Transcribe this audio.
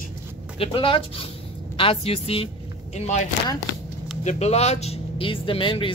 The blodge, as you see in my hand, the blodge is the main reason.